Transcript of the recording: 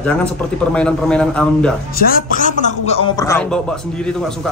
Jangan seperti permainan-permainan Anda. Siapa? Kapan aku nggak ngoper kau? Main bawa-bawa sendiri itu nggak suka.